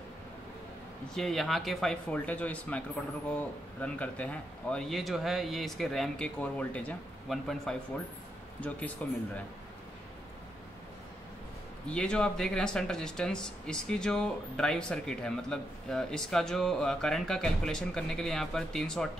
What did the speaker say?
ये यहाँ के 5 वोल्ट है जो इस माइक्रो कंट्रोलर को रन करते हैं, और ये जो है ये इसके रैम के कोर वोल्टेज है 1.5 वोल्ट जो कि इसको मिल रहे हैं। ये जो आप देख रहे हैं शंट रेजिस्टेंस, इसकी जो ड्राइव सर्किट है, मतलब इसका जो करंट का कैलकुलेशन करने के लिए यहाँ पर 358